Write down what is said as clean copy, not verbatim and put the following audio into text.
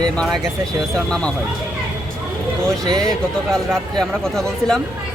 মারা গেছে সে হচ্ছে আমার মামা হয়। তো সে গতকাল রাত্রে আমরা কথা বলছিলাম।